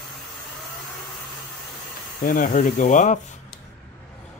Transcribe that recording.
And I heard it go off.